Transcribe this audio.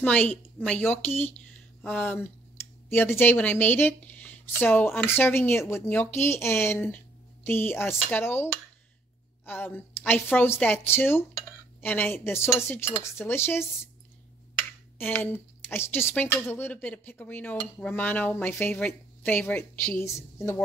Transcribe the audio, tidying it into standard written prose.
My gnocchi the other day when I made it. So I'm serving it with gnocchi and the scarole. I froze that too, and the sausage looks delicious. And I just sprinkled a little bit of Pecorino Romano, my favorite, favorite cheese in the world.